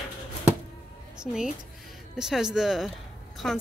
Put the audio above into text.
It's neat. This has the